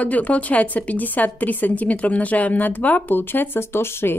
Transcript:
Получается 53 сантиметра умножаем на 2, получается 106.